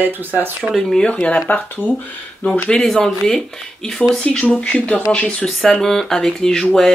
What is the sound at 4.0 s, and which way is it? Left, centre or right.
Speech, left.